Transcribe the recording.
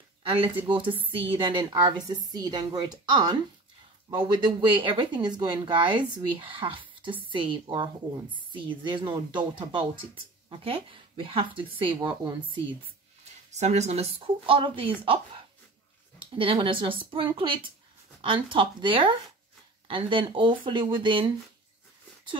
and let it go to seed and then harvest the seed and grow it on. But with the way everything is going, guys, we have to save our own seeds. There's no doubt about it. Okay, we have to save our own seeds. So I'm just going to scoop all of these up. And then I'm going to just sprinkle it on top there. And then hopefully within 2